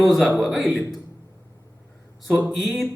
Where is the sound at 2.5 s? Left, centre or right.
Centre.